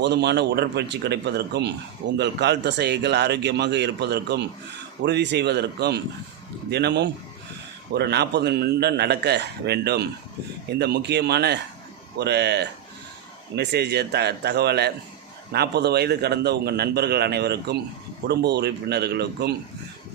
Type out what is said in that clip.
போதுமான உடற்பயிற்சி கிடைப்பதற்கும் உங்கள் கால் தசைகள் ஆரோக்கியமாக இருப்பதற்கும் உறுதி செய்வதற்கும் தினமும் ஒரு 40 நிமிடம் நடக்க வேண்டும். இந்த முக்கியமான ஒரு மெசேஜை தகவலை 40 வயது கடந்த உங்கள் நண்பர்கள் அனைவருக்கும், குடும்ப உறுப்பினர்களுக்கும்.